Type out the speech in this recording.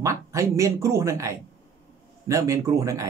បត្តិហើយមានគ្រោះនឹងឯងណាមានគ្រោះនឹងឯង។